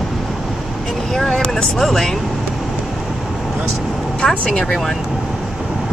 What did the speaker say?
And here I am in the slow lane, passing everyone.